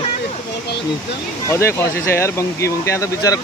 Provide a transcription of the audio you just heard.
अझै खसेछ यार बङ्की बङ्की। त्यहाँ त बिचरा।